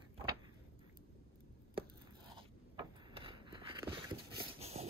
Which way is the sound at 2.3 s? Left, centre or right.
Centre.